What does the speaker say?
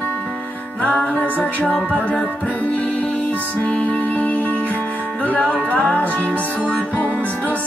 Náhle začal padat první sníh, dodal tvářím svůj punc do.